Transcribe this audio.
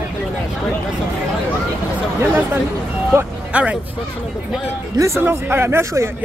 You understand? But, all right. Listen now. All right, may I show you?